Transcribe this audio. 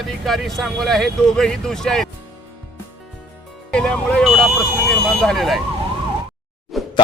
अधिकारी सांगोला हे दोघंही दोषी आहेत. केल्यामुळे एवढा प्रश्न निर्माण झालेला आहे.